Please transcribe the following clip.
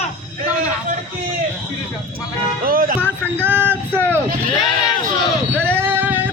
महासंघाचं.